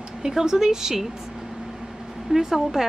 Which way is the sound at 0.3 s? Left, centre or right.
Centre.